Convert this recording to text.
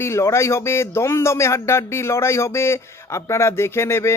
লড়াই হবে, দমদমে হাড্ডাহাড্ডি লড়াই হবে, আপনারা দেখে নেবেন।